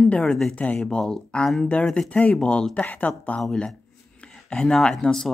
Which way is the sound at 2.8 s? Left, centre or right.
Left.